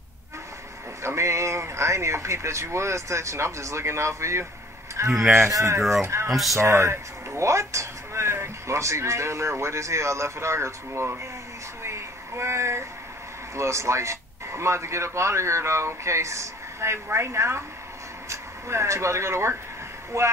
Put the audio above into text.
I mean, I ain't even peeped that you was touching. I'm just looking out for you. You nasty girl. I'm sorry. What? Look. My seat was down there wet as hell. I left it out here too long. And he's sweet. What? Little slight. I'm about to get up out of here though, in case. Like right now? What? You about to go to work? Well,